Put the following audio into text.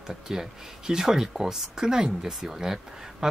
ったっけ、非常に少ないんですよね。